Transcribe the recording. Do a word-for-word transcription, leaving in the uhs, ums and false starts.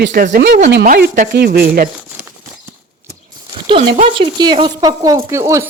Після зими вони мають такий вигляд. Хто не бачив ті розпаковки, ось.